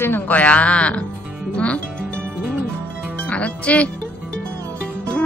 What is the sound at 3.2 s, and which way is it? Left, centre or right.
Music, left.